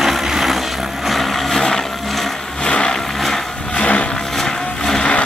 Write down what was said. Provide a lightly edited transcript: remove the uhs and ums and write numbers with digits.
(no speech)